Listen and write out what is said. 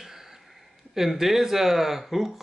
In deze hoek.